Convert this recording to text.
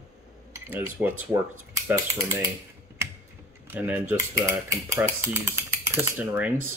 Is what's worked best for me. And then just compress these piston rings.